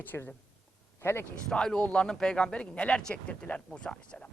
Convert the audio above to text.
Geçirdim. Hele ki İsrailoğullarının peygamberi ki neler çektirdiler Musa Aleyhisselam.